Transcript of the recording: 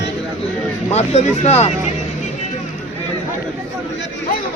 মারতে দিস না।